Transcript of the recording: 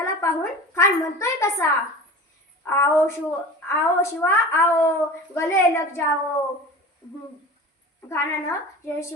पाहून खान म्हणतोय कसा? आओ शिव, आओ शिवा आओ, गले लग जाओ. खानानं.